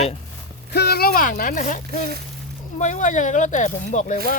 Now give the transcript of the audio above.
คือระหว่างนั้นนะฮะคือ ไม่ว่ายังไงก็แล้วแต่ผมบอกเลยว่า